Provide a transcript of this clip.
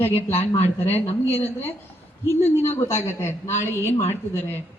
Plan ಮಾಡ್ತಾರೆ. ನಮ್ಗೇನಂದ್ರೆ ಹಿಂದಿನ ದಿನ ಗೊತ್ತಾಗತ್ತೆ ನಾಳೆ ಏನ್ ಮಾಡ್ತಿದ್ದಾರೆ.